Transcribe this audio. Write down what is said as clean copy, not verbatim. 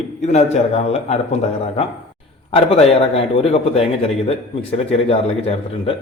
ഇതിനകത്ത് ചേർക്കാനുള്ള അരപ്പും തയ്യാറാക്കാം. അരപ്പ് തയ്യാറാക്കാനായിട്ട് 1 കപ്പ് തേങ്ങ ചിരകിയത് മിക്സിയിലെ ചെറിയ ജാറിലേക്ക് ചേർത്തിട്ടുണ്ട്.